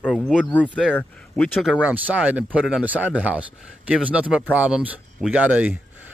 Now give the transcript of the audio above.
wood roof there. We took it around side and put it on the side of the house. Gave us nothing but problems. We got a